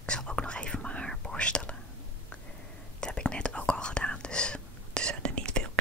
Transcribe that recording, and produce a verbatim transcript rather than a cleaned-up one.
Ik zal ook nog even mijn haar borstelen. Dat heb ik net ook al gedaan, dus er zullen niet veel.